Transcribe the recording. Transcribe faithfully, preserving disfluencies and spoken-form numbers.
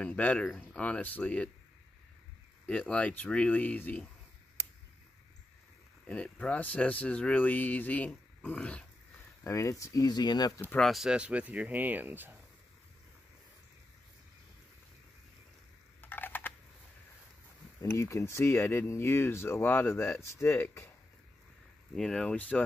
Better, honestly. It it lights real easy, and it processes really easy. I mean, it's easy enough to process with your hands. And you can see I didn't use a lot of that stick. You know, we still